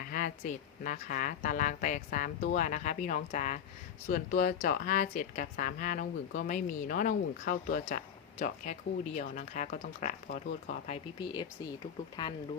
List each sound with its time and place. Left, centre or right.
0.1 s a woman's voice: left; by 11.7 s centre